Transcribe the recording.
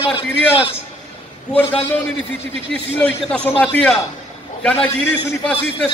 Μαρτυρίας που οργανώνουν οι φοιτητικοί σύλλογοι και τα σωματεία για να γυρίσουν οι φασίστες.